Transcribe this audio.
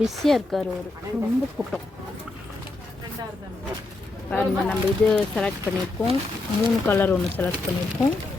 பிஸியாக இருக்கார் அவர், ரொம்ப கூட்டம். பாருங்க, நம்ம இது செலக்ட் பண்ணியிருக்கோம். மூணு கலர் ஒன்று செலக்ட் பண்ணியிருக்கோம்.